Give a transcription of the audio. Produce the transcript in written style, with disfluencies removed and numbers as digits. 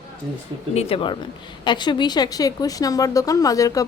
নিতে পারবেন। 120, 121 নম্বর দোকান, মাজার।